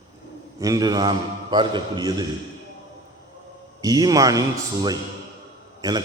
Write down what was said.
இன்று நாம் பார்க்கக்கூடியது ஈமானின் சுவை என.